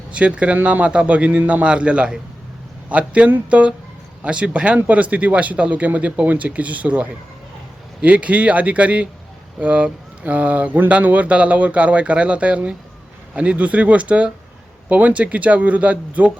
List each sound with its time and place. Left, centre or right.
0.1 s speech: right